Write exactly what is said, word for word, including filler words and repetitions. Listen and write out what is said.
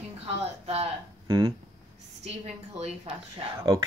You can call it the Hmm? Stephen Khalifa Show. Okay.